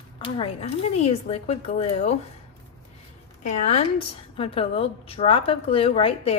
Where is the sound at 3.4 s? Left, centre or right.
Left.